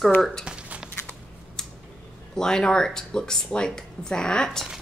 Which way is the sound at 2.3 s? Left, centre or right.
Centre.